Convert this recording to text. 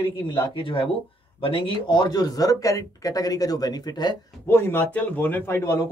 की मिला के जो है वो बनेगी। और जो रिजर्व कैटेगरी का जो बेनिफिट है वो हिमाचल बोनाफाइड वालों को।